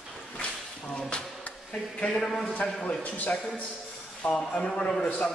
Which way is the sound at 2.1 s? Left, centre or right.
Centre.